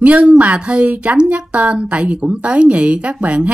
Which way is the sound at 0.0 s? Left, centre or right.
Right.